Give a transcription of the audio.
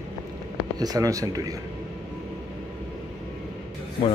El Salón Centurión. Bueno,